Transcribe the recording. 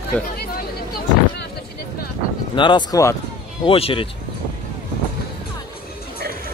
На расхват. Очередь.